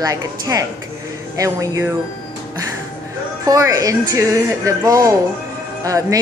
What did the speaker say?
Like a tank. And when you pour it into the bowl,